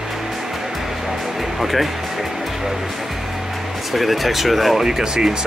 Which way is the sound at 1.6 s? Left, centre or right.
Centre.